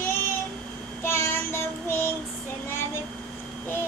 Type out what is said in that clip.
Down the wings and every.